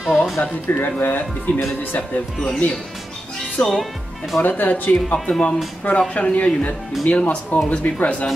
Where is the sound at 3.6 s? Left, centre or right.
Left.